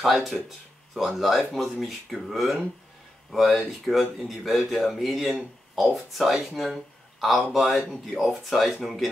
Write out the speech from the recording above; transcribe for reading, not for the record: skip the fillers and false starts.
Schaltet. So, an Live muss ich mich gewöhnen, weil ich gehöre in die Welt der Medien, aufzeichnen, arbeiten, die Aufzeichnung.